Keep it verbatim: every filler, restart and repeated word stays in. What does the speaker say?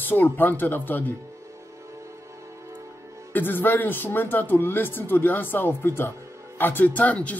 Soul panted after thee. It is very instrumental to listen to the answer of Peter. At a time, Jesus.